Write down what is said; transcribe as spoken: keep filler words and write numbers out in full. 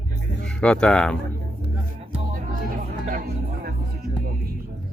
Що там?